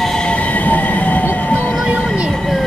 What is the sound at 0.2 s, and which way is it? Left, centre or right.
Train, left.